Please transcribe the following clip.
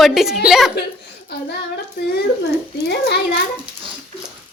പൊട്ടിച്ചില്ല. അതാ അവിടെ തീർന്ന് തീരാറായി. ഇതാണ്.